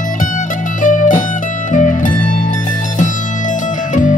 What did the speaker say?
(no speech)